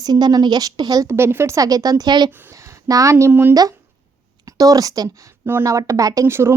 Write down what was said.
ಇಂದ ನನಗೆ ಎಷ್ಟು ಹೆಲ್ತ್ ಬೆನಿಫಿಟ್ಸ್ ಆಗೈತೆ ಅಂತ ಹೇಳಿ ನಾನು ನಿಮ್ಮ ಮುಂದೆ ತೋರಿಸ್ತೇನೆ. ನೋಡಿ, ನಾ ಒಟ್ಟು ಬ್ಯಾಟಿಂಗ್ ಶುರು.